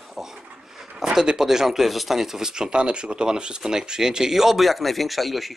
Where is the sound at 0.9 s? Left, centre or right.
Centre.